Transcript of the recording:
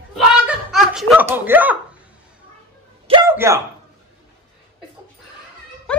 क्या हो गया? क्या हो गया?